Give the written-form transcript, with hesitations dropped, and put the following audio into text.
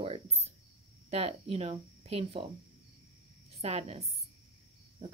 That, you know, painful, sadness.